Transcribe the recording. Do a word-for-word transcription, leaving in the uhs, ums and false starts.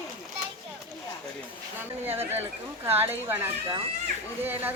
அவர்களுக்கும் காலை வணக்கம். இன்று எனது.